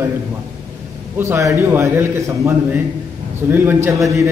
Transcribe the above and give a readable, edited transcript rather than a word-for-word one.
Viral हुआ। उस audio viral के संबंध में सुनील मनचंदा जी ने।